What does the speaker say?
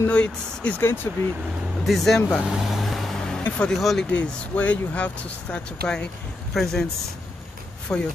Know it's going to be December for the holidays where you have to start to buy presents for your